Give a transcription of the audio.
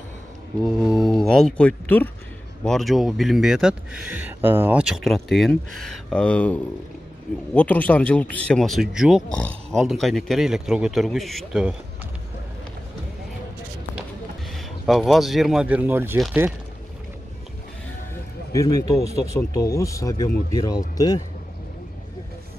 Алып коюптур, бар жогу билинбей атат, ачык турат деген. Отургучтардын жылытуу системасы жок, алдыңкы айнектери электро көтөргүчтө. ВАЗ 2107, 1999, объему 1.6.